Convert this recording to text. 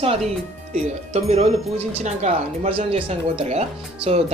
So అది 9 రోజులు పూజించినాక నిమజ్జనం చేస్తానికి పోతారు కదా. సో.